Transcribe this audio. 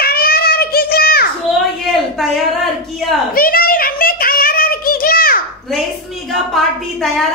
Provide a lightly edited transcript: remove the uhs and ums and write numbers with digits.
தயாரா இருக்கீங்களா? ஜோயல் தயாரா இருக்கியா? வினய் அண்ணே தயாரா இருக்கீங்களா? ரேஸ்மிகா பாட்டி தயாரா?